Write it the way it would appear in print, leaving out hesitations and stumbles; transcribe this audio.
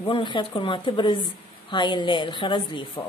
الخيط كل ما تبرز هاي الخرز لي فوق.